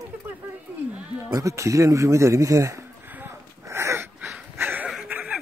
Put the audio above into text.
Ma perché? Chi è un cimitero? Mica.